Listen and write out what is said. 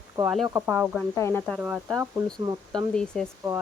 ఒక పావు గంట అయిన తర్వాత పులుసు మొత్తం తీసేసుకోవాలి.